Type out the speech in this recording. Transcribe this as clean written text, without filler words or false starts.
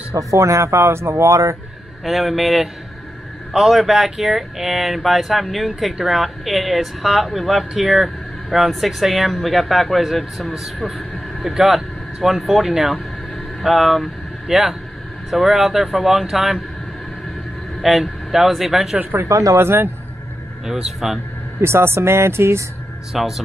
So 4.5 hours in the water, and then we made it all the way back here, and by the time noon kicked around, it is hot. We left here around 6 a.m. We got back, what is it? Some, good God, it's 1:40 now. Yeah, so we're out there for a long time, and that was the adventure. It was pretty fun though, wasn't it? It was fun. We saw some manatees. Saw some.